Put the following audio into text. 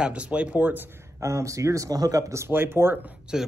Have display ports. So you're just gonna hook up a display port to the